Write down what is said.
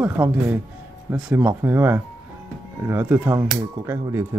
Hay không thì nó sẽ mọc nha các bạn. Rễ từ thân thì của cây hồ điệp thì.